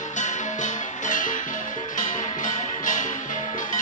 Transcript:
(no speech)